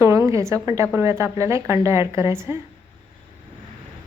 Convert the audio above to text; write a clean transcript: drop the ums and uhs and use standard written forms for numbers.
चोळून घ्यायचं, पण त्यापूर्वी आता आपल्याला एक अंडा ॲड करायचं आहे.